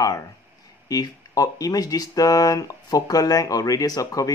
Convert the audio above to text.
If image distance, focal length, or radius of curvature.